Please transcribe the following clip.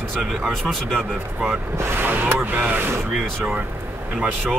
Instead, I was supposed to deadlift, but my lower back was really sore, and my shoulder.